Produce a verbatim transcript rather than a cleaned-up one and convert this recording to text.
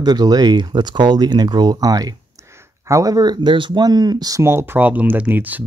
Delay, let's call the integral I. However, there's one small problem that needs to